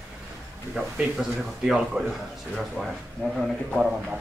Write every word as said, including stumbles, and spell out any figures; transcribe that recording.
Mikä pikkasen sekoitti jalkoja jo siinä yhdessä vaiheessa. No se on ainakin korvan.